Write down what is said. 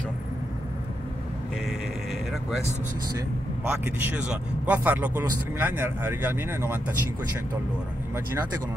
E era questo, sì. Ma che discesa. Qua farlo con lo Streamliner arrivi almeno ai 95-100 all'ora. Immaginate con